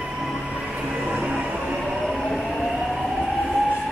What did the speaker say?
(no speech)